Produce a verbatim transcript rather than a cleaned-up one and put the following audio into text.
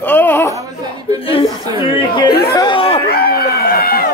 Oh! How is that even necessary?